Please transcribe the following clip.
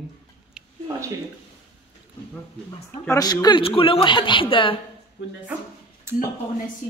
Facile. راه شكلت كل واحد حداه. No, pour Nassim.